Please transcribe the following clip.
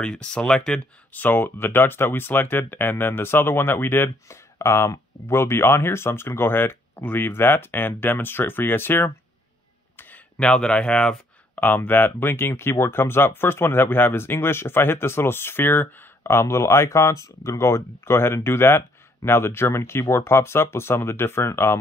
Selected. So the Dutch that we selected and then this other one that we did will be on here. So I'm just going to go ahead, leave that and demonstrate for you guys here. Now that I have that blinking keyboard comes up. First one that we have is English. If I hit this little sphere, little icons, I'm going to go ahead and do that. Now the German keyboard pops up with some of the different